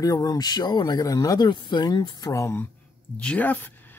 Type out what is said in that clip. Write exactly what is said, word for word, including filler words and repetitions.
Radio Room Show, and I got another thing from Jeff.